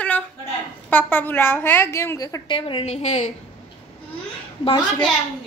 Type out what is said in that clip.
चलो, पापा बुलाओ है, गेहूं के कट्टे भरने हैं। बाजरे।